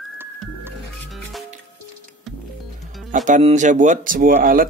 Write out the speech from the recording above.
Akan saya buat sebuah alat.